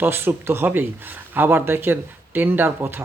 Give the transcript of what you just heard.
তছরূপ তো হবেই। আবার দেখেন টেন্ডার প্রথা।